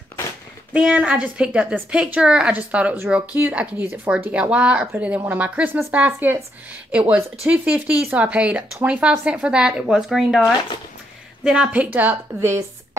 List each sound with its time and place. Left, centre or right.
0.9 s speech: centre
6.9 s speech: centre
11.7 s speech: right
12.4 s a woman's voice: right